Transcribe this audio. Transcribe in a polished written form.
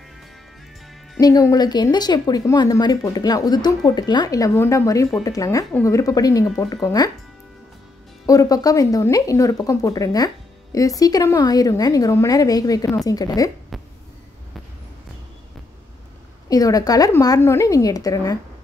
நீங்கள் உங்களுக்கு எந்த ஷேப் பிடிக்குமோ அந்த மாதிரி போட்டுக்கலாம். உதுத்தும் போட்டுக்கலாம், இல்லை போண்டா மாதிரியும் போட்டுக்கலாங்க. உங்கள் விருப்பப்படி நீங்கள் போட்டுக்கோங்க. ஒரு பக்கம் வெந்தோடனே இன்னொரு பக்கம் போட்டுருங்க. இது சீக்கிரமாக ஆயிருங்க. நீங்கள் ரொம்ப நேரம் வேக வைக்கணும் அவசியம் கிடையாது. இதோட கலர் மாறினோடனே நீங்கள் எடுத்துருங்க.